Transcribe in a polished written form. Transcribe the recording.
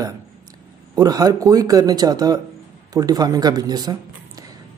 और हर कोई करने चाहता पोल्ट्री फार्मिंग का बिजनेस है।